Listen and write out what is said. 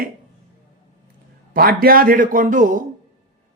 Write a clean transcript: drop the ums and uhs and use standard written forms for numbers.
ಪಾಡ್ಯಾದ ಹಿಡ್ಕೊಂಡು.